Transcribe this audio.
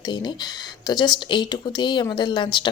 দিইনি। তো জাস্ট এইটুকু দিয়েই আমাদের লাঞ্চটা।